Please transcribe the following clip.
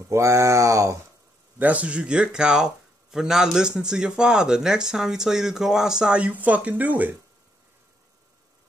Wow. That's what you get, Kyle, for not listening to your father. Next time he tell you to go outside, you fucking do it.